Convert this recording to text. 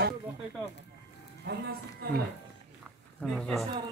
Андан сырткары.